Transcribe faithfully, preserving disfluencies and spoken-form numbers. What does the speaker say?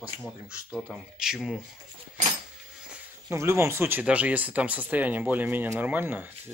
Посмотрим, что там, к чему. Ну, в любом случае, даже если там состояние более-менее нормально,